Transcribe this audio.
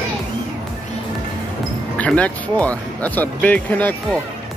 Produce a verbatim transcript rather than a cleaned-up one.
Connect four. That's a big Connect four.